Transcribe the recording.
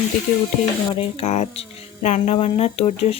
থেকে উঠেই ঘরের কাজ, রান্নাবান্না তোড়জোড়।